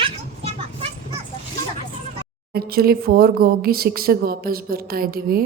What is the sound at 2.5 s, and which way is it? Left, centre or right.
Speech, right.